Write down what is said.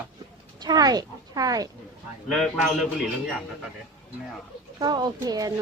ใช่ใช่ เลิกเหล้าเลิกบุหรี่เลิกทุกอย่างแล้วตอนนี้ ไม่เอา ก็โอเค.